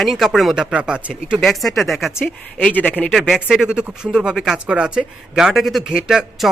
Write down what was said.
Lining কাপড়ের মধ্যে আপনারা পাচ্ছেন। একটু ব্যাক সাইডটা দেখাচ্ছি, এই যে দেখেন এটার ব্যাক সাইডেও কিন্তু খুব সুন্দরভাবে কাজ করা আছে। গাড়াটা কিন্তু ঘেরটা।